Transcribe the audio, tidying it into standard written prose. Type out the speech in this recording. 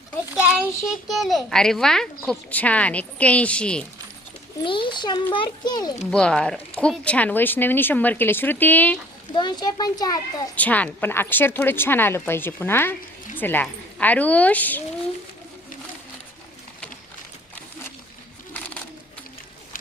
81 केले. अरे वा, खूप छान, 81. मी 100 केले. बर, खूप छान. वैष्णवीनी 100 केले. श्रुती? 275. छान, पण अक्षर थोडं छान आलं पाहिजे पुन्हा. चला आरुष.